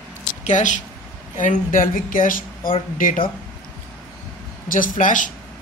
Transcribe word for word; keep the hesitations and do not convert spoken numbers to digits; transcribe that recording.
Cache and Dalvik cache or data. Just flash.